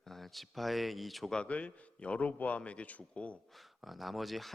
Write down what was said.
지파의 이 조각을 여로보암에게 주고 나머지